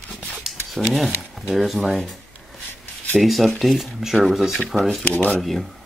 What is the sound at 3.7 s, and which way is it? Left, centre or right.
Speech, centre.